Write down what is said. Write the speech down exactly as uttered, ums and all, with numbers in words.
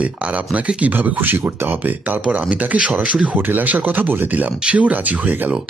আর আপনাকে কিভাবে খুশি করতে হবে। তারপর আমি তাকে সরাসরি হোটেলে আসার কথা বলে দিলাম, সেও রাজি হয়ে গেল।